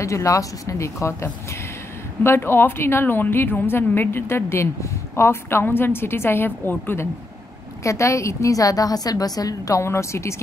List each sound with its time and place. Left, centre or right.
0.0 s a woman's voice: left
7.8 s a woman's voice: left